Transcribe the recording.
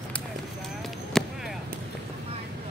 Này thì giá 62 à?